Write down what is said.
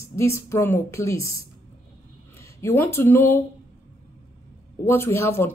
This promo, please. You want to know what we have on